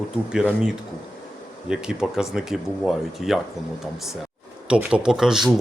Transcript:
Ту пірамідку, які показники бувають, як воно там все. Тобто покажу.